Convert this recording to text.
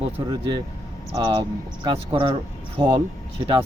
বছরের যে কাজ করার ফল সেটা।